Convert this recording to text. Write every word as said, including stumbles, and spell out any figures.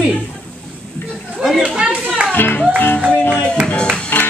I mean, I mean, like.